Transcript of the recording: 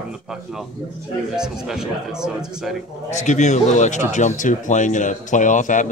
The puck and I'll do something special with it, so it's exciting. It's give you a little extra jump too, playing in a playoff atmosphere.